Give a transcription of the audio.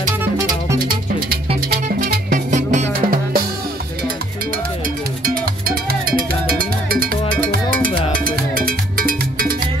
De los antiguos de cuando vino Cristóbal Colón, pero.